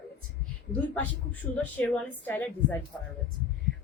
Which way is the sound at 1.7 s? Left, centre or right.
Centre.